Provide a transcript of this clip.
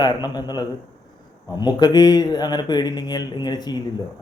കാരണം എന്നുള്ളത്. മമ്മൂക്കയ്ക്ക് അങ്ങനെ പേടിയുണ്ടെങ്കിൽ ഇങ്ങനെ ചെയ്യില്ലല്ലോ.